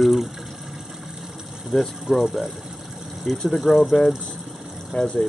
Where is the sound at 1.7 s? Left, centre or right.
Centre.